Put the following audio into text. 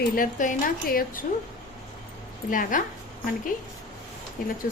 పీలర్తో అయినా చేయొచ్చు. ఇలాగా మనకి ఇలా.